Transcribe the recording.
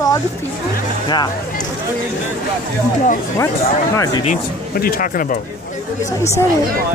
Dog people? Yeah. What? No, I didn't. What are you talking about? You said it.